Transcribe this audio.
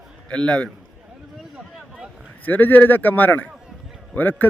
എല്ലാവരും ചെറിയ ചെറിയ ചെക്കന്മാരാണ്. ഓലൊക്കെ.